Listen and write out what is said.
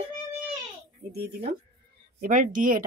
দিয়ে দিলাম। এবার দিয়ে।